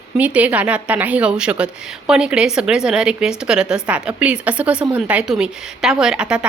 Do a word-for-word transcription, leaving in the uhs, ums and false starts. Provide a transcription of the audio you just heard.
मी ते गाणं आत्ता नाही गाऊ शकत. पण इकडे सगळेजण रिक्वेस्ट करत असतात, प्लीज असं कसं म्हणताय तुम्ही? त्यावर आता.